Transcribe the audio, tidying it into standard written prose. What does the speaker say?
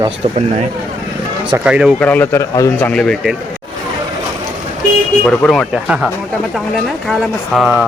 जास्त पण नाही. सकाळी लवकर आलं तर अजून चांगले भेटेल. भरपूर मोठ्या. मोठा मग चांगला ना खायला मस्त. हा.